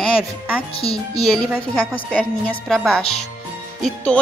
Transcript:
Neve aqui e ele vai ficar com as perninhas para baixo. E